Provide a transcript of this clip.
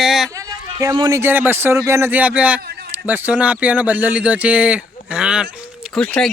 ખેમુની જેને 200 રૂપિયા નથી આપ્યા, 200 ના આપ્યા એનો બદલો લીધો છે. હા, ખુશ થઈ.